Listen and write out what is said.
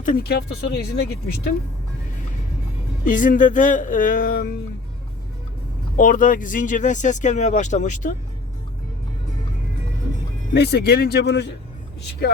Zaten 2 hafta sonra izine gitmiştim. İzinde de orada zincirden ses gelmeye başlamıştı. Neyse, gelince bunu.